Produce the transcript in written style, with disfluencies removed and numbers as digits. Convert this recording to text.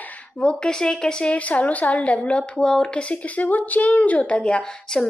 वो कैसे कैसे सालों साल डेवलप हुआ और कैसे कैसे वो चेंज होता गया समय।